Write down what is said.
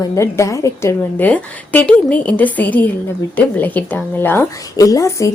வந்த டைரக்டர் வந்து திடீர்னு இந்த சீரியலில் விட்டு விலகிட்டாங்களா. எல்லா